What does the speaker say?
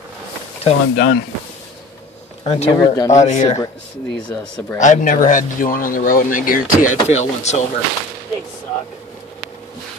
Till I'm done. Until we're out of here. These sobriety I've never had to do one on the road, and I guarantee I'd fail one sober. They suck.